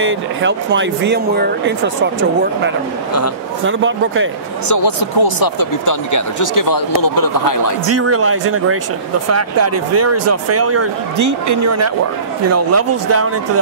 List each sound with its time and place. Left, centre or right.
0.0 s speech: right
3.6 s speech: right
4.6 s speech: left
7.9 s speech: right